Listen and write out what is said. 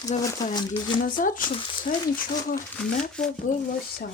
Завертаємо її назад, щоб це нічого не побилося.